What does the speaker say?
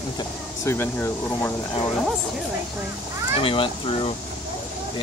Okay, so we've been here a little more than an hour. Almost two, actually. And we went through the